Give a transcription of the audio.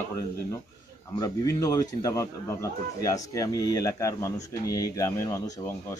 করার জন্য আমরা বিভিন্নভাবে চিন্তা ভাবনা করছি। আজকে আমি এই এলাকার মানুষকে নিয়ে, এই গ্রামের মানুষ এবং